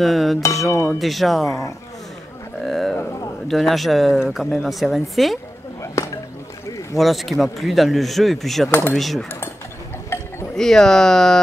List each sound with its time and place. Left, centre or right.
0.0 s speech: centre
0.7 s speech: left
0.9 s speech: centre
2.6 s speech: centre
7.0 s speech: centre
8.6 s speech: left
8.9 s speech: centre
10.5 s speech: centre